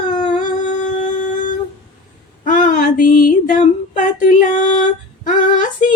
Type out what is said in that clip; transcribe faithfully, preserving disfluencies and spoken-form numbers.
ఆది దంపతుల ఆశీ.